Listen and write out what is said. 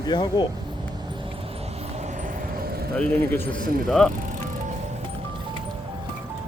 하고 달리는 게 좋습니다.